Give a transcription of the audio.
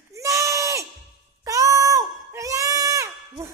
Nee! Go! Ja!